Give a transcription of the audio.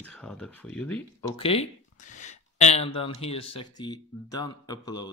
Gaat ik voor jullie. Oké. En dan hier zegt hij: "Done upload."